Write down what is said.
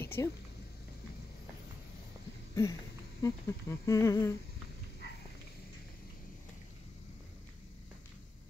Too.